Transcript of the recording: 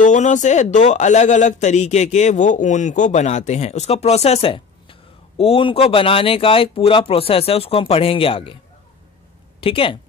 दोनों से दो अलग अलग तरीके के वो ऊन को बनाते हैं। उसका प्रोसेस है, ऊन को बनाने का एक पूरा प्रोसेस है, उसको हम पढ़ेंगे आगे, ठीक है।